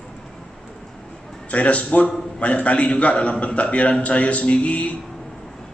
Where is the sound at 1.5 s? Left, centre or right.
Left.